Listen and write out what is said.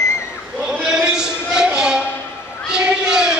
Want Dennis Peppa, geen idee.